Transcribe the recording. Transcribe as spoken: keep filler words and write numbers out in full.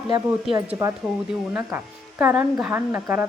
आपल्या भोवती अजिबात होऊ देऊ नका, कारण घाण नकारात्मक.